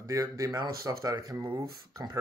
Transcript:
The amount of stuff that I can move compared